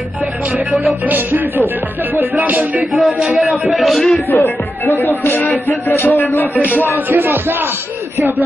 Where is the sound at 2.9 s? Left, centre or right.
Centre.